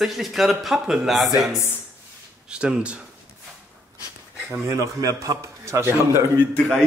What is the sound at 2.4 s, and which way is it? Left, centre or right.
Speech, centre.